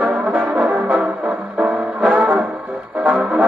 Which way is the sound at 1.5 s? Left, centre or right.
Right.